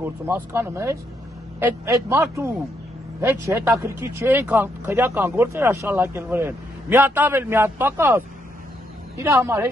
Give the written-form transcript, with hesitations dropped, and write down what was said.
Գործում, հասկանում ես։ Այդ մարդու հեչ հետաքրքիր չէ, այնքան քրեական գործեր ա շալակել վրեն։ Մի հատ ավել, մի հատ պակաս։ Իրա համար։